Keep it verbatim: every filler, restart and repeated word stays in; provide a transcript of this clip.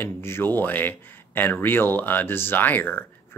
And joy and real uh, desire for